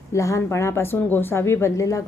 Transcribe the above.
लहानपणापासून गोसावी बनलेला.